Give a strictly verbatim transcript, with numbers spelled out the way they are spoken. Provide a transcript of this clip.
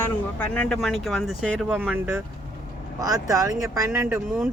பாருங்க, பன்னெண்டு மணிக்கு வந்து சேருவோம்ண்டு பார்த்தால் இங்கே பன்னெண்டு மூன்று.